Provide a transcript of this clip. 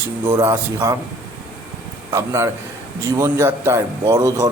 সিংহ রাশি হন, আপনার জীবনযাত্রায় বড় ধরনের।